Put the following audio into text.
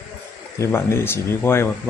Thì bạn ấy chỉ đi quay và các